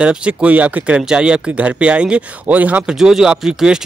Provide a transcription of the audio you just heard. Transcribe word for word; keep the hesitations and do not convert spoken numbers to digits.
तरफ से कोई आपके कर्मचारी आपके घर पे आएंगे और यहाँ पर जो जो आप रिक्वेस्ट।